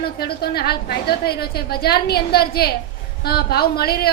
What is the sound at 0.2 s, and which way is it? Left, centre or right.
A woman's voice, left.